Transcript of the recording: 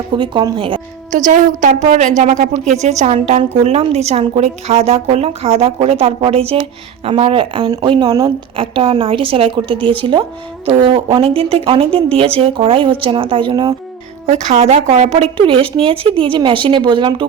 খুবই কম হয়ে গেছে। তো যাই হোক, তারপর জামা কাপড় কেচে চান টান করলাম, দিয়ে চান করে খাওয়া দাওয়া করলাম। খাওয়া দাওয়া করে তারপরে যে আমার ওই ননদ একটা নাইটি সেলাই করতে দিয়েছিল, তো অনেক দিন থেকে অনেক দিন দিয়েছে, করাই হচ্ছে না, তাই জন্য ওই খাওয়া দাওয়া করার পর একটু রেস্ট নিয়েছি, দিয়ে যে মেশিনে বসলাম।